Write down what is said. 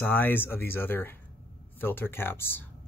Size of these other filter caps.